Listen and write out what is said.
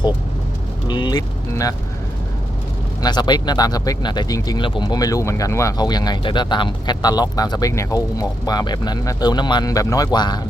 6 ลิตรนะ สเปคนะตามสเปคนะแต่จริง ๆ แล้วผมก็ไม่รู้เหมือนกันว่าเขายังไง แต่ถ้าตามแคตตาล็อกตามสเปคเนี่ยเขาบอกมาแบบนั้นนะเติมน้ำมันแบบน้อยกว่า